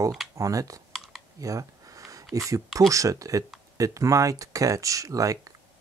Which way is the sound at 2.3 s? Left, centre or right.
Right.